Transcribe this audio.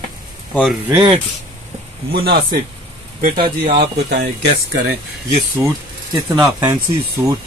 और रेट मुनासिब। बेटा जी आप बताएं, गेस करें, ये सूट इतना फैंसी सूट।